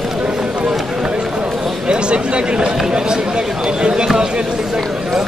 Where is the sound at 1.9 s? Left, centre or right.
Right.